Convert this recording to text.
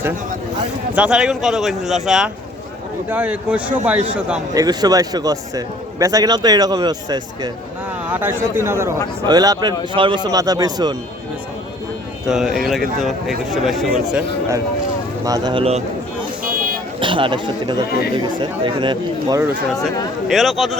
চাচার এখন কত কইছে চাচা? এটা 2100 2200 দাম। 2100 2200 করছে। বেচা কিনা তো এরকমই হচ্ছে আজকে। না, 2800 3000 হচ্ছে। ওইগুলো আপনার সর্বোচ্চ মাথা বেসন। তো এগুলো কিন্তু 2100 2200 বলছে, আর মাথা হলো 2800 3000 পর্যন্ত গেছে। তো এখানে বড় রসুন আছে, এগুলো কত?